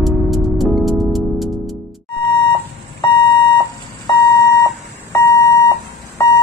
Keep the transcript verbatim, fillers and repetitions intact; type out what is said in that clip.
(no speech)